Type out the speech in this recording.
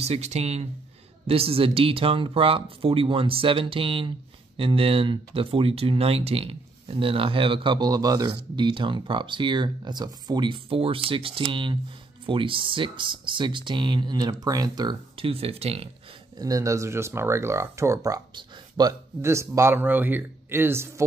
16. This is a D-tongued prop, 4117, and then the 4219. And then I have a couple of other D-tongue props here. That's a 4416, 4616, and then a Panther 215. And then those are just my regular Octora props. But this bottom row here is